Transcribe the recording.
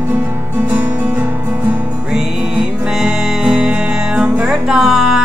Remember,